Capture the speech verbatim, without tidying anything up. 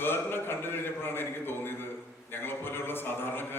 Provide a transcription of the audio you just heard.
സാറിനെ കണ്ടു കഴിഞ്ഞപ്പോഴാണ് എനിക്ക് തോന്നിയത്, ഞങ്ങളെപ്പോലെയുള്ള സാധാരണക്കാർ.